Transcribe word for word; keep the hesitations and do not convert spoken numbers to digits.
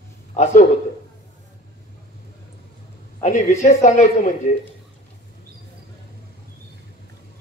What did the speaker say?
असं होतं. आणि विशेष सांगायचं म्हणजे.